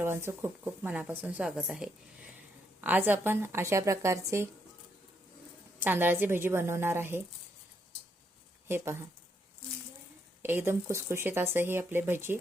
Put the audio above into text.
सर्वांचं खूप खूप मनापासून स्वागत आहे. आज आपण अशा प्रकारचे तांदळाचे भजी बनवणार आहे. हे पहा, एकदम खुसखुशीत असं हे आपले भजी.